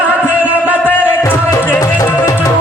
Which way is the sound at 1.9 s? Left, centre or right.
Left.